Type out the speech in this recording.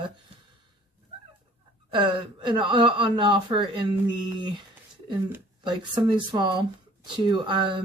an offer in like something small to